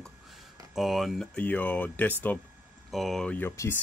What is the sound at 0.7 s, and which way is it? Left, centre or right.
Speech, centre.